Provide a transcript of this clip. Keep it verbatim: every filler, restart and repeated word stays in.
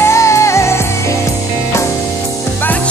But